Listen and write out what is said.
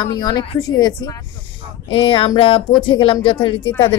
আমি অনেক খুশি হয়েছি। আমরা পৌঁছে গেলাম যথারীতি তাদের।